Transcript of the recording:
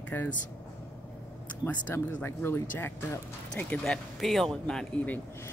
Because my stomach is like really jacked up, taking that pill and not eating.